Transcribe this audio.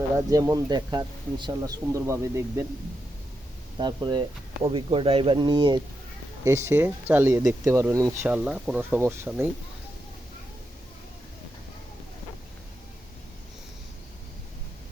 আপনারা যেমন দেখার ইনশাল্লাহ সুন্দরভাবে দেখবেন, তারপরে অভিজ্ঞ ড্রাইভার নিয়ে এসে চালিয়ে দেখতে পারবেন ইনশাল্লাহ, কোনো সমস্যা নেই।